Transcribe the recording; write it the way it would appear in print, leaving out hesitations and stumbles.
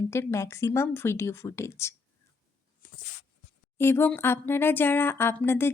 Maximum video footage. এবং আপনারা যারা আপনাদের